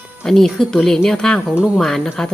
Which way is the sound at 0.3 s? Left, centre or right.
Centre.